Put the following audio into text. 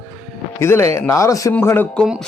இதில் நாரசிம்ஹனுக்கும்